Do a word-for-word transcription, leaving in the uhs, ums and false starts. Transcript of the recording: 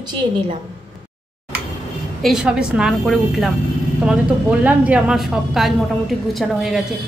গুছিয়ে নিলাম। এই সবে স্নান করে উঠলাম। তোমাদের তো বললাম যে আমার সব কাজ মোটামুটি গুছানো হয়ে গেছে।